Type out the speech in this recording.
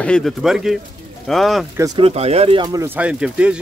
وحيد تبرقي، كسكروت عياري، يعمل له صحين كفتاجي.